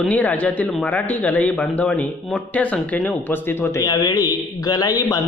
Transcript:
दोन्ही राज्यातील मराठी गलाई बांधवांनी मोठ्या संख्येने उपस्थित होते. यावेळी गलाई.